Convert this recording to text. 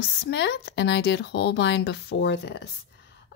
Smith, and I did Holbein before this.